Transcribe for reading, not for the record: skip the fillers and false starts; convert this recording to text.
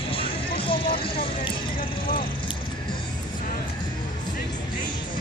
Football locker combination. You got the glove.